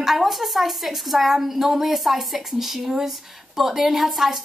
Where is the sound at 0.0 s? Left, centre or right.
Centre.